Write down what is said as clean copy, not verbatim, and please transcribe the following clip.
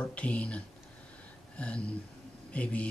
14 and maybe